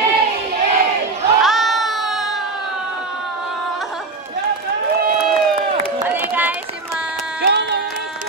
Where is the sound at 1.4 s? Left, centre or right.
Centre.